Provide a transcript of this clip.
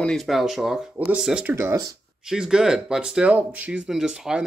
One needs Battleshock. Well, the sister does. She's good, but still, she's been just hiding.